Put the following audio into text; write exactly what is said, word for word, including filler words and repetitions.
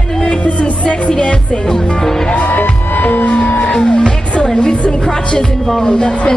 In the mood for some sexy dancing. Excellent, with some crutches involved. That's fantastic.